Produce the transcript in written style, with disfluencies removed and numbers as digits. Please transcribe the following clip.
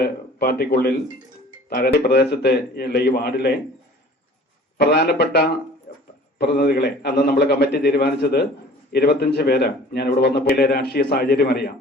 പാർട്ടിക്കുള്ളിൽ താഴെ പ്രദേശത്തെ ഈ വാർഡിലെ പ്രധാനപ്പെട്ട പ്രതിനിധികളെ അന്ന് നമ്മൾ കമ്മിറ്റി തീരുമാനിച്ചത് 25 പേരാണ്. ഞാനിവിടെ വന്നപ്പോൾ രാഷ്ട്രീയ സാഹചര്യം അറിയാം.